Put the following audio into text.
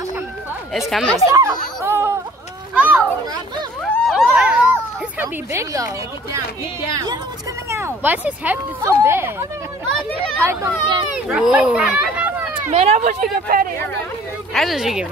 It's coming. Oh, wow. His head be big though. Get down, get down. The other one's coming out. Why is his head so big? Whoa. Man, I wish you could pet it. I just you get.